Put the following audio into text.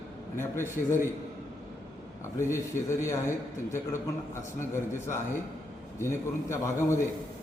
आणि आपले जे शेजारी आहेत त्यांच्याकडं पण असणं गरजेचं आहे, जेणेकरून त्या भागामध्ये.